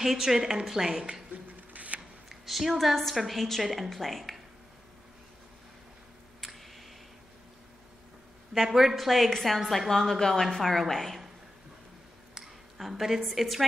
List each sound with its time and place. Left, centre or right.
0.0 s a woman's voice: centre
1.7 s shuffling cards: right
2.2 s a woman's voice: centre
6.4 s a sound: centre
8.5 s a woman's voice: centre
12.4 s a woman's voice: centre